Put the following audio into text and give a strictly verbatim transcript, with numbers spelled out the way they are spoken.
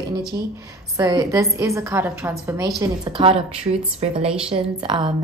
Energy. So this is a card of transformation. It's a card of truths, revelations, um,